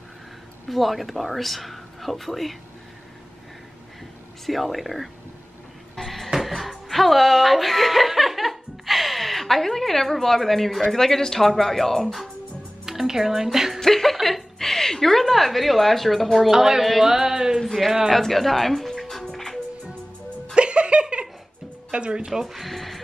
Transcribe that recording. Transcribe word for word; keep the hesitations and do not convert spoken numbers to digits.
Vlog at the bars, hopefully. See y'all later. Hello. I feel like I never vlog with any of you. I feel like I just talk about y'all. I'm Caroline. You were in that video last year with the horrible oh, lighting. I was, yeah. That was a good time. That's Rachel.